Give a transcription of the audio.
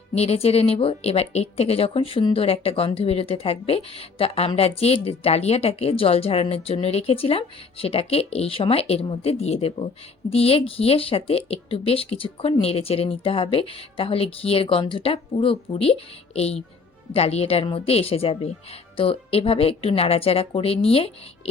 নেড়ে চেড়ে নেব। এবার এর থেকে যখন সুন্দর একটা গন্ধ বেরোতে থাকবে, তো আমরা যে ডালিয়াটাকে জল ঝরানোর জন্য রেখেছিলাম সেটাকে এই সময় এর মধ্যে দিয়ে দেব। দিয়ে ঘিয়ের সাথে একটু বেশ কিছুক্ষণ নেড়ে চেড়ে নিতে হবে, তাহলে ঘিয়ের গন্ধটা পুরোপুরি এই ডালিয়াটার মধ্যে এসে যাবে। তো এভাবে একটু নাড়াচাড়া করে নিয়ে।